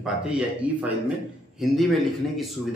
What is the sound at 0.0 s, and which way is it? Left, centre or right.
A man's voice, centre.